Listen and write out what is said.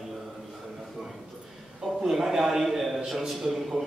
nell'argomento. Oppure magari c'è un sito di un